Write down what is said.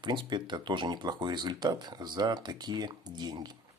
В принципе, это тоже неплохой результат за такие деньги.